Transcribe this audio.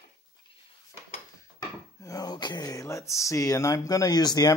Okay, let's see. And I'm going to use the